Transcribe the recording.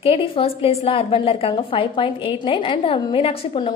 கேடி first பிளேஸில் அர்பனில் இருக்காங்க 5.89 and Meenakshi பொண்ணு.